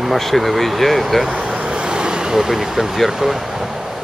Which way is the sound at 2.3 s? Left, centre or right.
Centre.